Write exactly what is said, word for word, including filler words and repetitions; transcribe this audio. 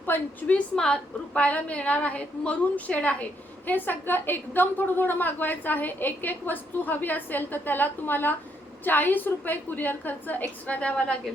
पंचवीस मा रुपयाला मिळणार आहेत. मरून शेड आहे. हे सगळं एकदम थोडं थोडं मागवायचं आहे. एक एक वस्तू हवी असेल तर त्याला तुम्हाला चाळीस रुपये कुरिअर खर्च एक्स्ट्रा द्यावा लागेल.